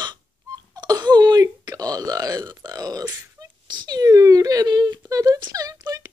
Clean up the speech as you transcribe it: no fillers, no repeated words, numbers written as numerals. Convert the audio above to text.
Oh my god, that is so cute, and that is shaped like